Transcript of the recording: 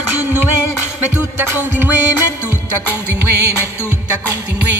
De Noël, mais tout a continué, mais tout a continué, mais tout a continué.